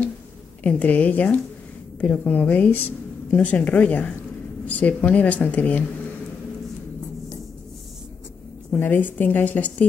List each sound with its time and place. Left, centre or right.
0.7 s speech: centre
8.7 s speech: left